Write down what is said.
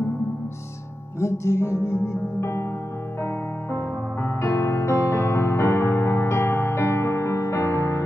My dear.